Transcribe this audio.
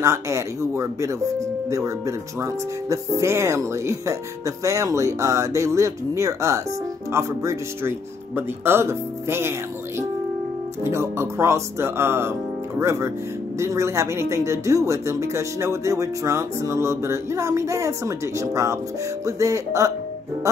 Aunt Addie, who were a bit of drunks. The family, they lived near us off of Bridger Street, but the other family, you know, across the river, didn't really have anything to do with them because, you know, they were drunks and a little bit of, you know, I mean, they had some addiction problems, but they